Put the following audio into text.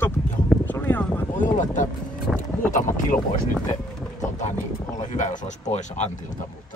Se oli ihan hyvä. Voi olla, että muutama kilo voisi nyt niin olla hyvä, jos olisi pois Antilta, mutta.